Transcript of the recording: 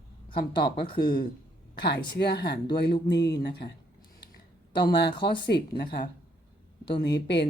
คำตอบก็คือ ขายเชื่อหารด้วยลูกหนี้นะคะ ต่อมาข้อ 10 นะคะ ตรงนี้เป็น